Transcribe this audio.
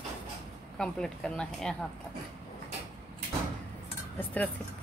Complete करना है यहाँ तक। इस तरह से।